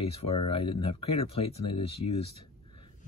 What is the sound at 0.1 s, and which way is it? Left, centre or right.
Speech, centre.